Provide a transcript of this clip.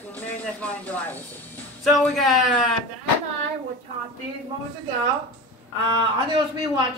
Maybe next month in July, we'll see. So we got Diane and I will talk these moments ago. Adios, me watch.